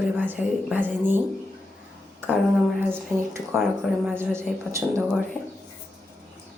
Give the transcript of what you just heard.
ভাজে নেই, কারণ আমার হাজব্যান্ড একটু কড়া করে মাছ ভাজাই পছন্দ করে।